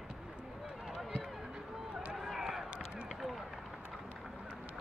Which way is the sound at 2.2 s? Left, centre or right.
Centre.